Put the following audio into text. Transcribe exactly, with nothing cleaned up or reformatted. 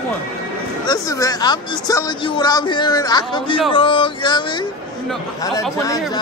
Listen, man, I'm just telling you what I'm hearing. I could be know. wrong, you know what I mean? You know, I, I, I want to hear.